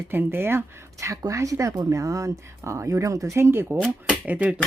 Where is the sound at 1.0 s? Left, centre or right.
Right.